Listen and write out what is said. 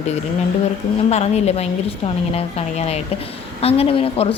രണ്ടുപേർക്കും ഞാൻ പറഞ്ഞില്ലേ ഭയങ്കര ഇഷ്ടമാണ് ഇങ്ങനെ കാണിക്കാനായിട്ട്. അങ്ങനെ പിന്നെ കുറച്ച്.